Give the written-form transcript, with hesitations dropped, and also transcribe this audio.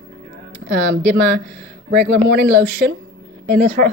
Did my regular morning lotion. And this right